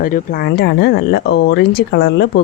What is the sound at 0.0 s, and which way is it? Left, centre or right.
Speech, left.